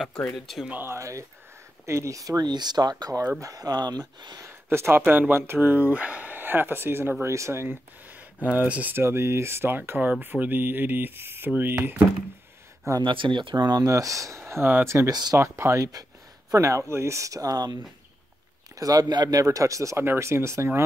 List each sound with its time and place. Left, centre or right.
0.2 s speech: centre
0.8 s speech: right
4.4 s speech: right
8.1 s speech: right
8.9 s speech: right
12.9 s speech: right
13.2 s speech: right
13.6 s speech: right
14.5 s speech: right
15.0 s speech: right
15.3 s speech: right
15.8 s speech: right
19.4 s speech: right